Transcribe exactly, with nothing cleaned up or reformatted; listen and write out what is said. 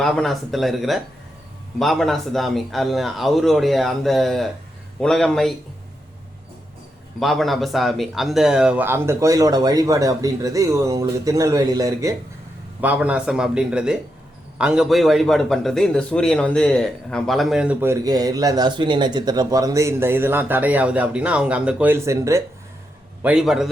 பாபநாசத்தில் இருக்கிற பாபநாசதாமி அதில் அவருடைய அந்த உலகம்மை பாபநாசசாமி அந்த அந்த கோயிலோட வழிபாடு அப்படின்றது உங்களுக்கு திருநெல்வேலியில் இருக்குது. பாபநாசம் அப்படின்றது அங்கே போய் வழிபாடு பண்ணுறது. இந்த சூரியன் வந்து பலமிழந்து போயிருக்கு, இல்லை இந்த அஸ்வினி நட்சத்திரத்தில் பிறந்து இந்த இதெல்லாம் தடையாகுது அப்படின்னா அவங்க அந்த கோயில் சென்று வழிபடுறது.